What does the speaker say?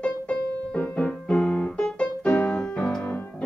(no speech)